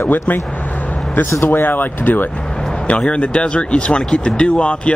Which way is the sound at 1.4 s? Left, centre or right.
Left.